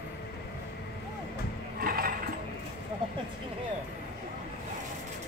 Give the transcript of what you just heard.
今天。